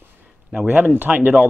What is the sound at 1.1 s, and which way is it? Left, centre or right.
Speech, right.